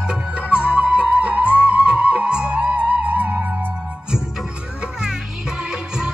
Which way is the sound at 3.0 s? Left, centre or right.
Right.